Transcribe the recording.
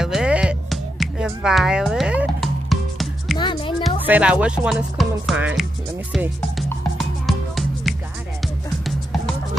Violet and Violet. Mom, I know. Selah, which one is Clementine? Let me see. You got it.